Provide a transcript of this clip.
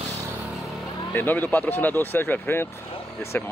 Em nome do patrocinador Sérgio Evento, esse é